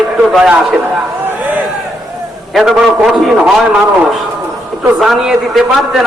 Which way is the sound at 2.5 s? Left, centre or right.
Centre.